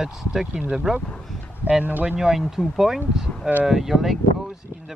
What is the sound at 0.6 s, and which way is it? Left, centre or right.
Speech, right.